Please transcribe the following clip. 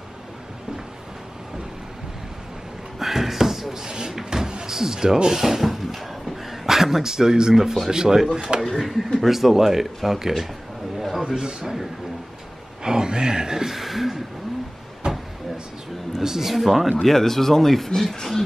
This is so sweet. This is dope. I'm like still using the flashlight. Where's the light? Okay. Oh, yeah. Oh, there's a fire. Cool. Oh man. That's crazy, bro. Yeah, this is really nice. This is fun. Yeah, this was only.